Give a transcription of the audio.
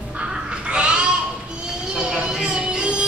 Sometimes music.